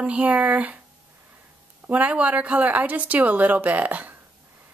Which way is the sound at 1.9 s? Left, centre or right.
Right.